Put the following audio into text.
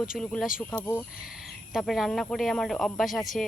চুলগুলা শুকাবো, তারপরে রান্না করে আমার অভ্যাস আছে।